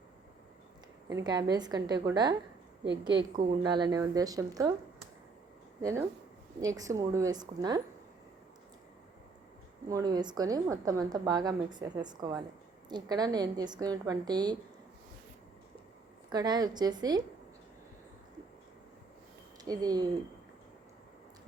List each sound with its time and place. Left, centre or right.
1.1 s a woman's voice: centre
3.6 s a woman's voice: centre
5.8 s a woman's voice: centre
9.9 s a woman's voice: centre
16.3 s a woman's voice: centre
19.6 s a woman's voice: centre